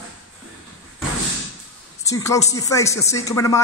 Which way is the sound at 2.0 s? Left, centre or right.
Centre.